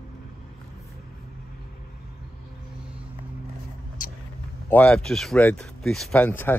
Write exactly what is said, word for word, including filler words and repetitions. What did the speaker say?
I have just read this fantastic